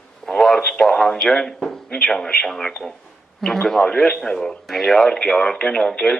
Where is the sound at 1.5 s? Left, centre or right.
Centre.